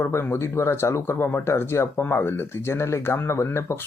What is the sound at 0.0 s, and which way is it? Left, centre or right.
Speech, left.